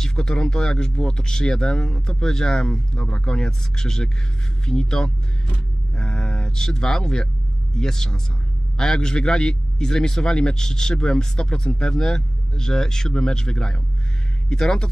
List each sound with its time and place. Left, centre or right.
0.0 s a man's voice: centre